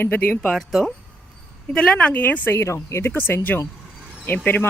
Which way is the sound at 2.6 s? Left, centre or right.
Left.